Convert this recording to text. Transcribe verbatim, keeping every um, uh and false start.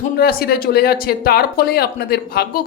মিথুন রাশিতে চলে যাচ্ছে, তার ফলে আপনাদের ভাগ্য।